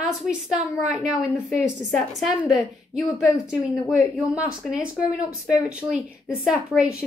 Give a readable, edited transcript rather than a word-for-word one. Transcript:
As we stand right now in the 1st of September, you are both doing the work. Your masculine is growing up spiritually. The separation